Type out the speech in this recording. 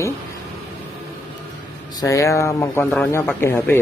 Saya mengkontrolnya pakai HP.